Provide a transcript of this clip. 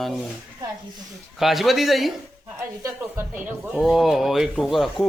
ખાસી બધી જઈ. ઓહો, એક ટોકર આખું.